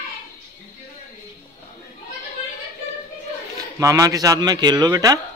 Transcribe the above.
मामा के साथ में खेल लो बेटा।